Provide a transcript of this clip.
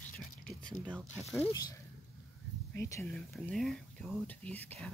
Starting to get some bell peppers. Right, and then from there we go to these cabbages.